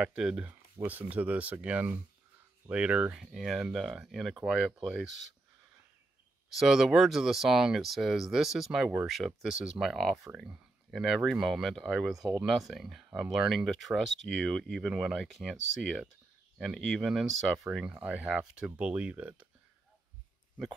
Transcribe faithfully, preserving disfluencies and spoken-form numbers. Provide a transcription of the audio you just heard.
Listen to this again later and uh, in a quiet place. So the words of the song, it says, "This is my worship, this is my offering. In every moment I withhold nothing. I'm learning to trust you even when I can't see it. And even in suffering, I have to believe it." The